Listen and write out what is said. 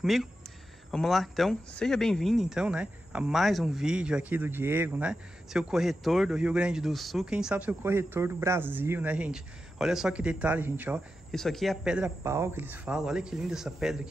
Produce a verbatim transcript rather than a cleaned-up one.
Comigo? Vamos lá, então, seja bem-vindo, então, né, a mais um vídeo aqui do Diego, né, seu corretor do Rio Grande do Sul, quem sabe seu corretor do Brasil, né, gente? Olha só que detalhe, gente, ó, isso aqui é a pedra pau que eles falam, olha que linda essa pedra aqui.